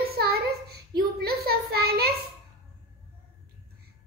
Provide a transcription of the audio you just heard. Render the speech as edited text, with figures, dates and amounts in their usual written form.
Euoplocephalus.